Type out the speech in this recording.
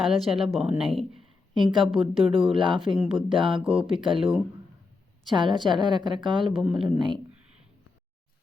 చాలా చాలా బాగున్నాయి. ఇంకా బుద్ధుడు, లాఫింగ్ బుద్ధ, గోపికలు, చాలా చాలా రకరకాల బొమ్మలు ఉన్నాయి.